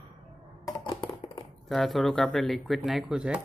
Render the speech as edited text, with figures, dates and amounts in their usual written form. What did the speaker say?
તો આ થોડુંક આપણે લિક્વિડ નાખ્યું છે.